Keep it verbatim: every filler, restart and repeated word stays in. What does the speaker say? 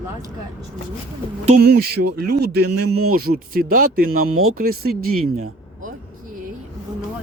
Ласка, чому ви не можете? Тому що люди не можуть сідати на мокре сидіння. Окей, воно.